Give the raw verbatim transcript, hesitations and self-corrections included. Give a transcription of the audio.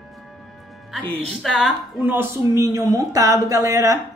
Aqui está o nosso Minion montado, galera.